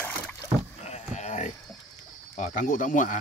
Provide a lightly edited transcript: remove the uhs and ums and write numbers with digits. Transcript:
Tangguk tak muat.